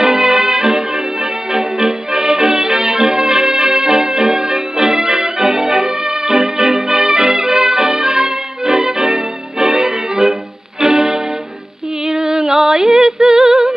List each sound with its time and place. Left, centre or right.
0.0 s music: right
12.2 s music: centre